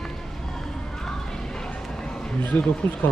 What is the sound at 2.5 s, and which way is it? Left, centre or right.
Speech, left.